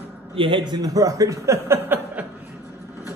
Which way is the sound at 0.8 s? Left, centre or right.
Right.